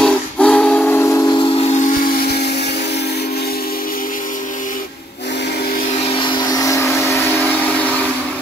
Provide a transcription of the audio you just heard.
(no speech)